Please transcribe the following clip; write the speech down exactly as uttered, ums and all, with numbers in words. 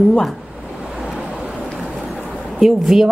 Rua. Eu via.